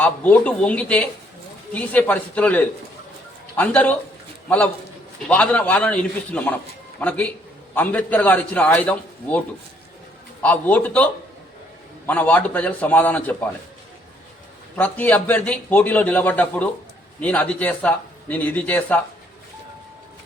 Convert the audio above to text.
ఆ బోర్డు వంగితే తీసే పరిస్థితిలో లేదు. అందరూ మళ్ళా వాదన వినిపిస్తున్నాం. మనకి అంబేద్కర్ గారు ఇచ్చిన ఆయుధం ఓటు. ఆ ఓటుతో మన వార్డు ప్రజలు సమాధానం చెప్పాలి. ప్రతి అభ్యర్థి పోటీలో నిలబడ్డప్పుడు నేను అది చేస్తా, నేను ఇది చేస్తా.